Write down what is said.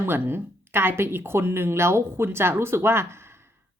เหมือนกลายเป็นอีกคนนึงแล้วคุณจะรู้สึกว่า